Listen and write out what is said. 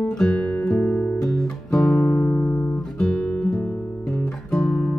(no speech)